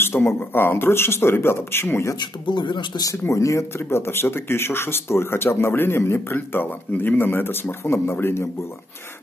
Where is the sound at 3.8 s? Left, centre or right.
Left.